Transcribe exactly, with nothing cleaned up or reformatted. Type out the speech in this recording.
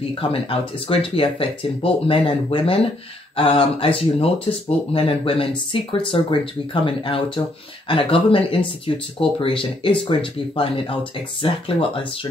Be coming out. It's going to be affecting both men and women. Um, as you notice, both men and women, secrets are going to be coming out, and a government institute corporation is going to be finding out exactly what has.